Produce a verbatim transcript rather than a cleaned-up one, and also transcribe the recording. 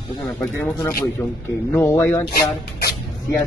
En la cual tenemos una posición que no va a entrar. Si.